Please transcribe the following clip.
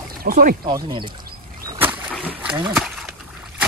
Masuk ni. Oh, sini dia. Oh, ni.